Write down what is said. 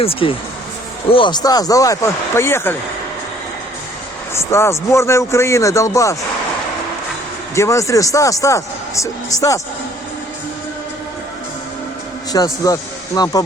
О, Стас, давай, поехали. Стас, сборная Украины, Донбасс. Демонстрируй. Стас, Стас, Стас. Сейчас сюда к нам.